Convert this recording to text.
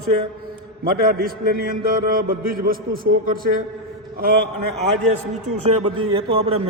છે, માટે આ ડિસ્પ્લેની અંદર બધી જ વસ્તુ શો કરશે. અને આ જે સ્વિચું છે બધી, એ તો આપણે.